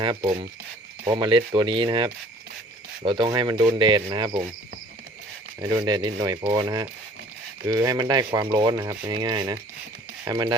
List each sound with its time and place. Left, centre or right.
0.0 s speech: centre
5.5 s speech: centre